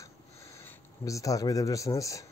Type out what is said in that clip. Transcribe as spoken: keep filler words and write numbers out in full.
Bizi takip edebilirsiniz.